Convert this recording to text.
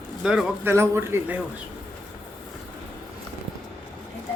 દર વખતે લાવું એટલી લેવો છું.